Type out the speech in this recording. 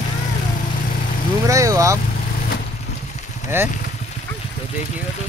घूम रहे हो आप हैं? तो देखिएगा।